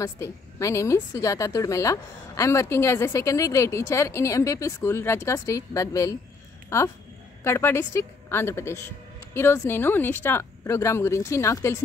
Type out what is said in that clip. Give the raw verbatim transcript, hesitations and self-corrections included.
Namaste. My name is Sujatha Tudumella. I am working as a secondary grade teacher in M P P School, Rajka Street, Badvel of Kadapa district, Andhra Pradesh. ఈరోజు నేను నిష్ఠా programme గురించి నాకు తెలిసిన.